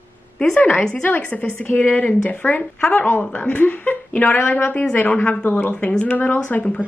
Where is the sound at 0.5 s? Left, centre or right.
Left.